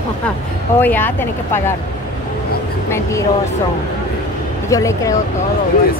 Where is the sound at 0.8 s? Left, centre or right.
Centre.